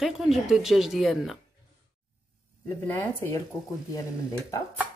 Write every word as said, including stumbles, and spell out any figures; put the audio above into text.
دقائق ونجبدو الدجاج ديالنا. البنات هي الكوكوط ديالي من اللي طابت.